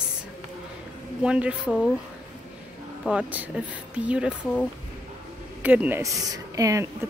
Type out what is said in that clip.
Wonderful pot of beautiful goodness, and the